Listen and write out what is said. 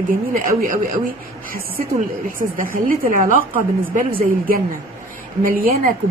جميلة قوي قوي قوي، حسسته الإحساس ده، خلت العلاقة بالنسبة له زي الجنة مليانة.